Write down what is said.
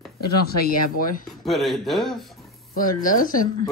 It don't say yeah, boy. But it does. But it doesn't.